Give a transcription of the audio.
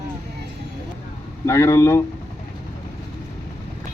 నగరంలో.